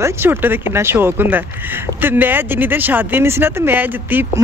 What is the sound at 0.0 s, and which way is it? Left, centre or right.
A man's voice, centre.